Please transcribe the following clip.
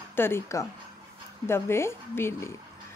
तरीका, the way we live.